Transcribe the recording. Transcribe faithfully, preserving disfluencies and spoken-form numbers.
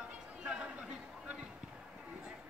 Já, já, Davi, Davi.